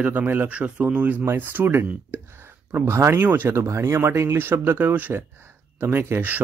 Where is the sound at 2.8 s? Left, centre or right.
Right.